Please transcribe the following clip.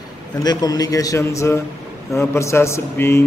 کہندے communications process being.